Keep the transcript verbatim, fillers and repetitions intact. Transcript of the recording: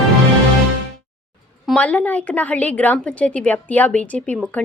ಮಲ್ಲನಾಯಕನಹಳ್ಳಿ ಗ್ರಾಮ ಪಂಚಾಯಿತಿ ವ್ಯಾಪ್ತಿಯ ಬಿಜೆಪಿ ಮುಖಂಡ.